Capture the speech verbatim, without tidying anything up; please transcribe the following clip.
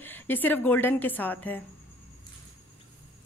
ये सिर्फ गोल्डन के साथ है।